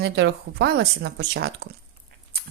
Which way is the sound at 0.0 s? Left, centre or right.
Right.